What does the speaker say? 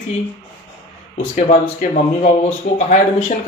थी। उसके बाद उसके मम्मी पापा उसको कहाँ एडमिशन।